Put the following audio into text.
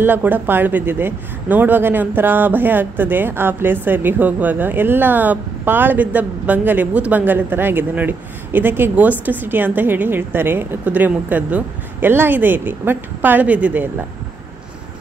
ಕೂಡ ಪಾಳು ಬಿದ್ದಿದೆ. ನೋಡುವಾಗನೇ ಒಂಥರ ಭಯ ಆಗ್ತದೆ ಆ ಪ್ಲೇಸಲ್ಲಿ ಹೋಗುವಾಗ. ಎಲ್ಲ ಪಾಳು ಬಿದ್ದ ಬಂಗಲೆ, ಭೂತ್ ಬಂಗಲೆ ಥರ ಆಗಿದೆ ನೋಡಿ. ಇದಕ್ಕೆ ಗೋಸ್ಟ್ ಸಿಟಿ ಅಂತ ಹೇಳಿ ಹೇಳ್ತಾರೆ ಕುದುರೆಮುಖದ್ದು. ಎಲ್ಲ ಇದೆ ಇಲ್ಲಿ, ಬಟ್ ಪಾಳು ಬಿದ್ದಿದೆ ಎಲ್ಲ.